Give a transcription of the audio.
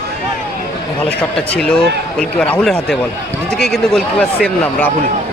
ভালো শটটা ছিল, গোলকিপার রাহুলের হাতে বল। দুদিকেই কিন্তু গোলকিপার সেম নাম রাহুল।